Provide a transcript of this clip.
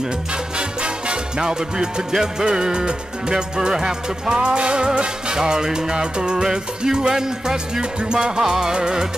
Now that we're together, never have to part. Darling, I'll caress you and press you to my heart.